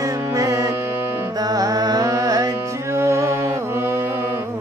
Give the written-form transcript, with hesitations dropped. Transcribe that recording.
में दाजो।